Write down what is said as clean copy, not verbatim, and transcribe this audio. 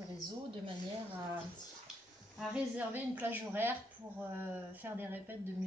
Réseau de manière à réserver une plage horaire pour faire des répètes de musique.